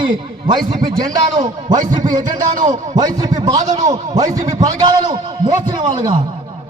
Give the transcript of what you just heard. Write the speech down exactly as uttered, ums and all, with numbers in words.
YCP జెండాను, YCP ఎజెండాను, YCP బాధను, వైసీపీ పథకాలను మోసిన వాళ్ళుగా.